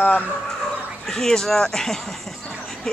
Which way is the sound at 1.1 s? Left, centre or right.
Centre.